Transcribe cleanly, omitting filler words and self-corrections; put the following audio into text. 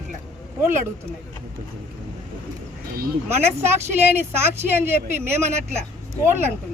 కోళ్ళు అడుగుతున్నాయి. మనస్సాక్షి లేని సాక్షి అని చెప్పి మేమనట్ల, కోళ్ళు అంటున్నాయి.